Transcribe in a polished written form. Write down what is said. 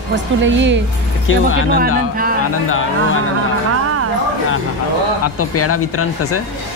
વસ્તુ લઈએ એમાં કેટલો કેવો આનંદ આવે, આનંદ આવે, બહુ આનંદ આવે. હા. હા, આ તો પેડા વિતરણ થશે.